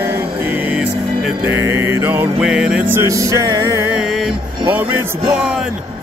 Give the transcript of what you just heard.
Yankees. If they don't win, it's a shame. Or it's 1.